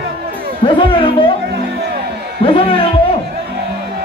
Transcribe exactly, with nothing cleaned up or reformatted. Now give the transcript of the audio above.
Bozomela yango, bozomela yango.